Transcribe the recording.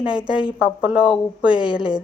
నేనైతే ఈ పప్పులో ఉప్పు వేయలేదు.